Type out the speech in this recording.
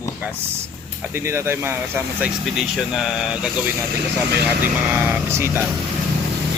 Bukas. At hindi na tayo makakasama sa expedition na gagawin natin kasama yung ating mga bisita.